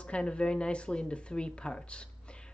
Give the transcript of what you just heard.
Kind of very nicely into three parts.